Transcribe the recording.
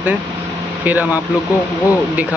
हैं, फिर हम आप लोग को वो दिखा।